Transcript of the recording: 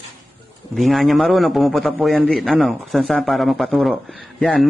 Hindi nga niya marunong, pumupunta po yan di, ano, saan saan para magpaturo. Yan.